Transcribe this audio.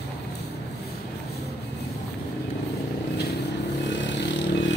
(no speech)